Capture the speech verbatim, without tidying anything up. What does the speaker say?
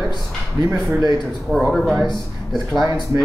LIMEF related or otherwise, that clients may